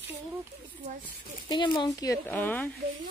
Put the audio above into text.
Think it was Tingnan mo, ang cute, oh.